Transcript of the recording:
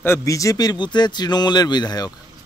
বিজেপির বুথে তৃণমূলের বিধায়ক।